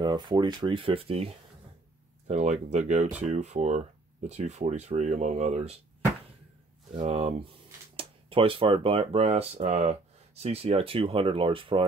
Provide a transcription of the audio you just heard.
4350, kind of like the go-to for the 243, among others. Twice fired brass, CCI 200 large prime.